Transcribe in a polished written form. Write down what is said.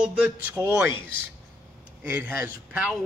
The toys. It has power.